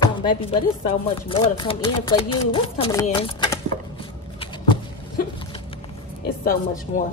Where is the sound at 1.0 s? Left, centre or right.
Centre.